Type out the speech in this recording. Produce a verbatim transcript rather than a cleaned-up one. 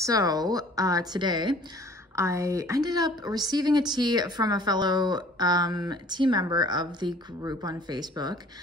So uh, today I ended up receiving a tea from a fellow um, team member of the group on Facebook.